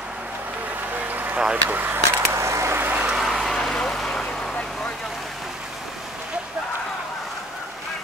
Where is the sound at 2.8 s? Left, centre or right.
Right.